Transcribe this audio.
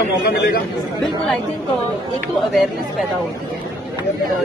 मौका मिलेगा? बिल्कुल, I think एक तो अवेयरनेस पैदा होती है।